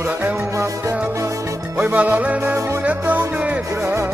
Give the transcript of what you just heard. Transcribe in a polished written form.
É uma tela, oi Madalena é mulher tão negra.